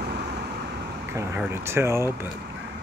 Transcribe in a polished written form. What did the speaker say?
Kind of hard to tell, but.